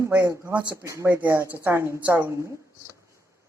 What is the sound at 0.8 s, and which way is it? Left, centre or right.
Speech, right.